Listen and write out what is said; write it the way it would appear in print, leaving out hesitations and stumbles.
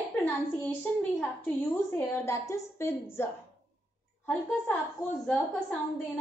Pronunciation we have to use here, that is pizza. हल्का सा आपको ज का साउंड देना।